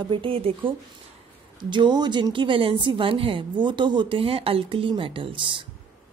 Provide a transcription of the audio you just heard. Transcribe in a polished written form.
अब बेटे ये देखो, जो जिनकी वैलेंसी 1 है वो तो होते हैं अल्कली मेटल्स।